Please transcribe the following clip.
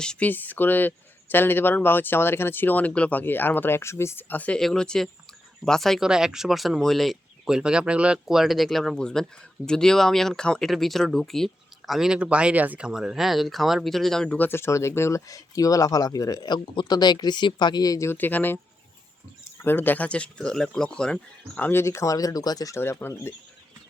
Piece করে চাইলে নিতে পারেন, বা হচ্ছে আমাদের এখানে ছিল অনেকগুলো পাখি, আর মাত্র 100 পিস আছে। এগুলো হচ্ছে বাছাই করা 100% মহিলা কোয়েল পাখি। আপনি এগুলো কোয়ালিটি দেখলে আপনারা বুঝবেন। যদিও আমি এখন এটার ভিতরে ঢুকি, আমি কিন্তু একটু বাইরে আছি খামারের। হ্যাঁ, যদি খামারের ভিতরে যদি আমি ঢুকার চেষ্টা করি, দেখবেন এগুলো কীভাবে লাফালাফি করে। অত্যন্ত অ্যাগ্রেসিভ পাখি। যেহেতু এখানে আপনি একটু দেখার চেষ্টা লক্ষ্য করেন, আমি যদি খামারের ভিতরে ঢুকার চেষ্টা করি আপনার।